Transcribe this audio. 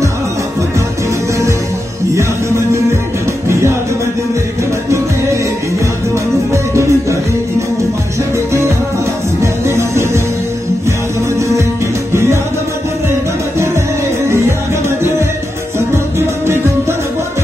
Fakkaatti. Yaa gama dirree, yaa gama dirree, gama dirree, yaa gama dirree, bareedina uumaa shakkee.